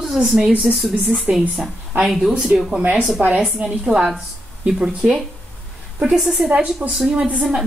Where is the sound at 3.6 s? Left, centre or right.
Right.